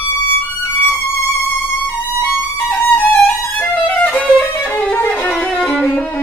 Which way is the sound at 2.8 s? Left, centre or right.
Left.